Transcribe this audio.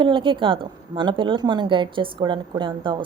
పిల్లలకే కాదు, మన పిల్లలకి మనం గైడ్ చేసుకోవడానికి కూడా ఎంతో.